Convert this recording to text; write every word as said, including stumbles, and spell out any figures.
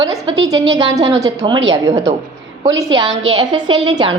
વનસ્પતિજન્ય ગાંજાનો જથ્થો મળી આવ્યો હતો. પોલીસે આ અંગે એફએસએલને જાણ.